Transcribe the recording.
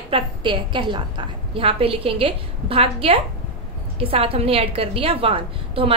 प्रत्यय कहलाता है। यहाँ पे लिखेंगे भाग्य के साथ हमने ऐड कर दिया वान, तो हमारा।